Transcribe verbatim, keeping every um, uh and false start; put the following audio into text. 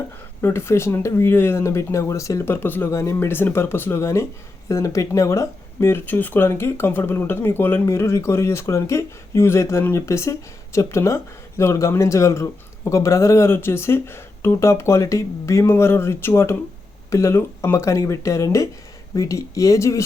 Notification అంటే video ఏదైనా పెట్టినా కూడా, సెల్ పర్పస్లో కానీ మెడిసిన్ పర్పస్లో కానీ ఏదైనా పెట్టినా కూడా మీరు చూసుకోవడానికి కంఫర్టబుల్గా ఉంటుంది. మీ కోళ్ళని మీరు రికవరీ చేసుకోవడానికి యూజ్ అవుతుందని చెప్పేసి చెప్తున్నా. ఇది ఒకటి గమనించగలరు. ఒక బ్రదర్ గారు వచ్చేసి two top quality Bhimavaram rich వాటం పిల్లలు అమ్మకానికి పెట్టారండి. వీటి ఏజ్.